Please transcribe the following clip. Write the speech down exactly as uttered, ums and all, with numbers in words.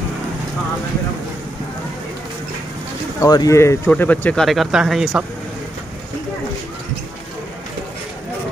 और ये छोटे बच्चे कार्यकर्ता हैं ये सब।